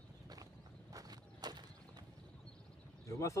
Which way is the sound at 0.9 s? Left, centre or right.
Right.